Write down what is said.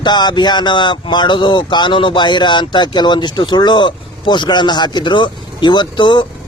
ಅಭಿಯಾನ ಮಾಡೋದು ಕಾನೂನು ಬಾಹಿರ ಅಂತ ಕೆಲವೊಂದಿಷ್ಟು ಸುಳ್ಳು ಪೋಸ್ಟ್ಗಳನ್ನು ಹಾಕಿದ್ರು. ಇವತ್ತು.